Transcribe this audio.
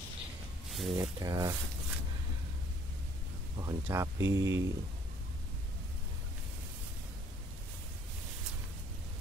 Ini ada pohon cabai.